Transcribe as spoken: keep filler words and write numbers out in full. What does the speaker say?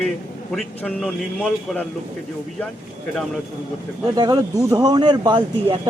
পরিচ্ছন্ন নির্মল করার লক্ষ্যে যে অভিযান, সেটা আমরা শুরু করতে পারি। দেখা গেলো দু ধরনের বালতি, একটা।